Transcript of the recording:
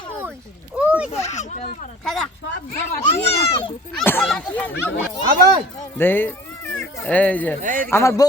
দেই, এই যে আমার বউ।